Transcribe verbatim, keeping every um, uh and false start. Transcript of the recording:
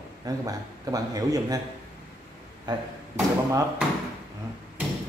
Đó các bạn, các bạn hiểu dùm ha. Đây, mình sẽ bấm off.